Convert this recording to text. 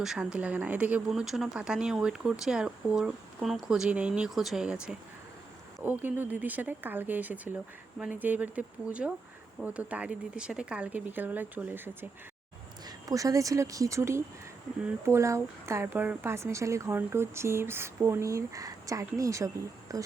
শান্তি লাগে না। এদিকে বুনুর জন্য পাতা নিয়ে ওয়েট করছি, আর ওর কোনো খোঁজই নেই, নিখোঁজ হয়ে গেছে। ও কিন্তু দিদির সাথে কালকে এসেছিল, মানে যেই বাড়িতে পুজো ও তো তারই দিদির সাথে কালকে বিকালবেলায় চলে এসেছে। প্রসাদে ছিল খিচুড়ি, পোলাও, তারপর পাঁচমেশালি ঘন্ট, চিপস, পনির, চাটনি এসবই। তো।